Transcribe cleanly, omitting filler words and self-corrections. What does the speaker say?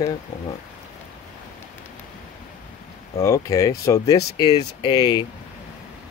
Hold on. Okay, so this is a